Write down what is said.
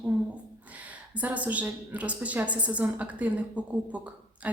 Умов. Зараз уже розпочався сезон активних покупок.